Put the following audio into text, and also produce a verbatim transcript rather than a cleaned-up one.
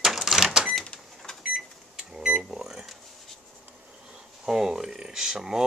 Oh boy. Holy shamoly.